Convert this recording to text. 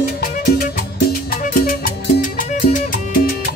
(no speech)